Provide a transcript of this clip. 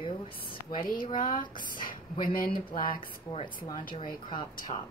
SweatyRocks Women Black Sports Lingerie Crop Top.